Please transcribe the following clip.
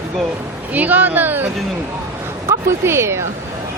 이거는 사진으로. 커피예요.